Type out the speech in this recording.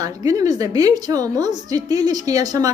Günümüzde birçoğumuz ciddi ilişki yaşamak.